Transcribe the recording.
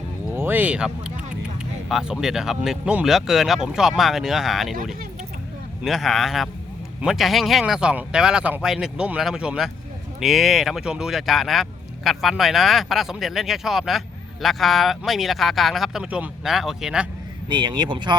โอ้ยครับ พระสมเด็จนะครับหนึกนุ่มเหลือเกินครับผมชอบมากเลยเนื้อหานี่ดูดิ เนื้อหานะครับเหมือนจะแห้งๆนะส่อง แต่ว่าเราส่องไปหนึกนุ่มนะท่านผู้ชมนะนี่ท่านผู้ชมดูจะๆนะกัดฟันหน่อยนะพระสมเด็จเล่นแค่ชอบนะ ราคาไม่มีราคากลางนะครับท่านผู้ชมนะโอเคนะนี่อย่างนี้ผมชอบ